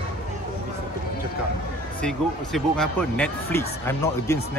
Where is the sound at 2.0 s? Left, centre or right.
Centre.